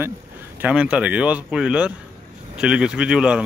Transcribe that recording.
Kommentariyaga yozib qo'yinglar. Kelgusi videolarimiz.